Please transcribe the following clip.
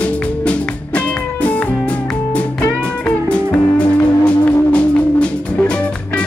(no speech)